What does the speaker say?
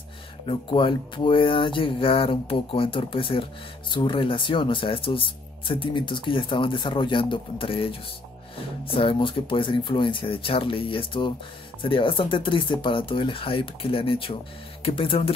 lo cual pueda llegar un poco a entorpecer su relación, o sea, estos sentimientos que ya estaban desarrollando entre ellos. Sabemos que puede ser influencia de Charlie y esto sería bastante triste para todo el hype que le han hecho. ¿Qué pensaron del